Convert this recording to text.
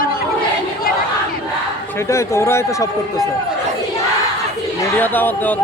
সেটাই তো, ওরাই তো সব করতেছে। মিডিয়া দাওয়াত দেওয়ার।